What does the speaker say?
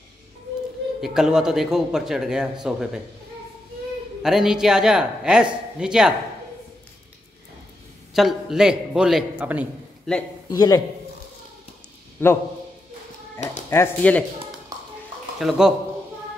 ये कलवा तो देखो ऊपर चढ़ गया सोफे पे। अरे नीचे आ जा एस, नीचे आ, चल ले बोल ले अपनी, ले ये ले, लो एस ये ले, चलो गो।